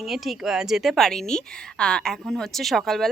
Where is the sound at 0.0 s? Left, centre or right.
Centre.